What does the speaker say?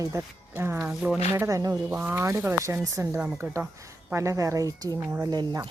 ഇത് ഗ്ലോണിമയുടെ തന്നെ ഒരുപാട് കളക്ഷൻസ് ഉണ്ട് നമുക്ക് കേട്ടോ. പല വെറൈറ്റി മോഡലെല്ലാം.